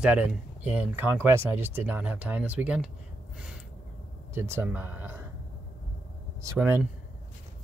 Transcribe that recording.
That in Conquest, and I just did not have time this weekend. Did some swimming.